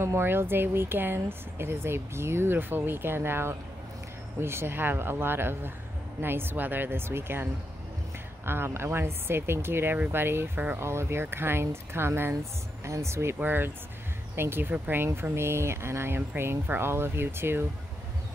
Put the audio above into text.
Memorial Day weekend. It is a beautiful weekend out. We should have a lot of nice weather this weekend. I wanted to say thank you to everybody for all of your kind comments and sweet words. Thank you for praying for me, and I am praying for all of you too.